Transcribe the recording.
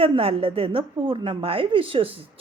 നല്ലതെന്ന് പൂർണ്ണമായി വിശ്വസിച്ചു.